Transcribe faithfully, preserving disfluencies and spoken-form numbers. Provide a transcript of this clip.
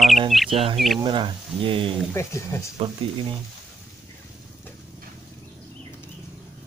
Panen jahe merah, yeay, seperti ini.